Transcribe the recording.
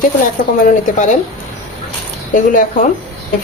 যে কোনো একরকমেরও নিতে পারেন। এগুলো এখন।